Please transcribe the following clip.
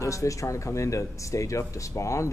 Those fish trying to come in to stage up to spawn?